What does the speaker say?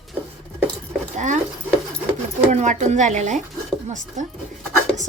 आता आपलं पुरण वाटून झालेलं आहे मस्त. असं.